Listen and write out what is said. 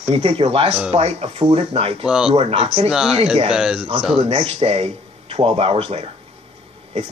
When you take your last bite of food at night, you are not going to eat again until the next day, 12 hours later. It's